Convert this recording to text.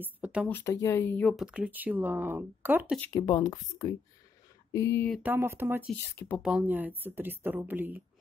Потому что я ее подключила к карточке банковской, и там автоматически пополняется 300 рублей.